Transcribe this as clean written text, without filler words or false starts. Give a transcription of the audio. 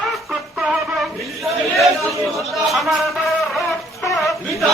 করতে হবে। আমার ভাইয়ের রক্ত।